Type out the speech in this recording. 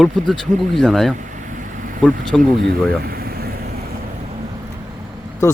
골프도 천국이잖아요. 골프 천국이고요. 또.